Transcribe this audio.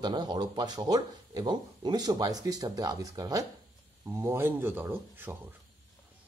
নয়, হরপ্পা শহর, এবং 1922 খ্রিস্টাব্দে আবিষ্কার হয় মহেঞ্জোদড়ো শহর।